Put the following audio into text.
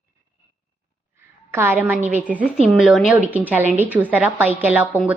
కారం అన్ని వేసేసి సిమ్లోనే ఉడికించాలండి. చూసారా పైకి ఎలా పొంగు.